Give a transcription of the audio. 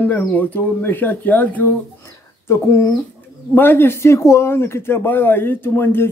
Meu irmão, eu tô meio chateado, tô com mais de 5 anos que trabalho aí, tomando de.